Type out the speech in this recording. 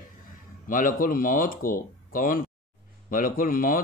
मलकुल मौत को कौन, मलकुल मौत।